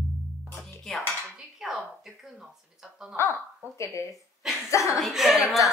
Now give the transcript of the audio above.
ボディケア。ボディケアは持ってくんの忘れちゃったな。あ、オッケーです。じゃあ、ボディケアやります。